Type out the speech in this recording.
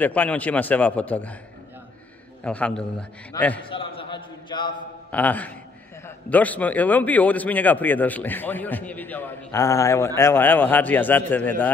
Klanjao, on će ima sevap od toga. Alhamdulillah. Selam za Hadžiju Džafu. A, došli smo, je li on bio ovdje, smo mi njega prije došli? On još nije vidio ovaj. A, evo, hadžija za tebe, da.